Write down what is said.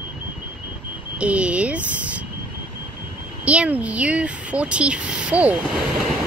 Is EMU 44.